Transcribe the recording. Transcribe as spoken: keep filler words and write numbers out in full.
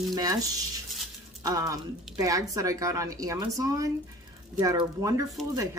Mesh um, bags that I got on Amazon that are wonderful. They